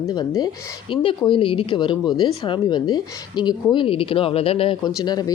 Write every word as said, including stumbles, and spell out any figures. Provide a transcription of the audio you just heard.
வந்து இந்த கோயிலை இடிக்க வரும்போது சாமி வந்து நீங்கள் கோயில் இடிக்கணும் அவ்வளோதானே, கொஞ்ச நேரம்.